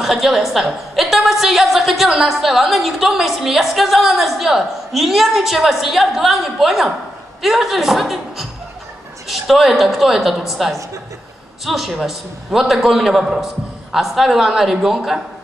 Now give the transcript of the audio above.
Захотела, я оставила. Это Вася, я захотела, она оставила. Она никто в моей семье. Я сказала, она сделала. Не нервничай, Вася, я главный, понял? Ты вообще, что ты? Что это? Кто это тут ставит? Слушай, Вася, вот такой у меня вопрос. Оставила она ребенка.